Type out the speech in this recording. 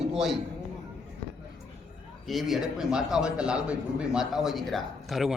તો આવી કે એવી હડકભાઈ માતા હોય કે લાલભાઈ ફૂલભાઈ માતા હોય દીકરા. ખરું.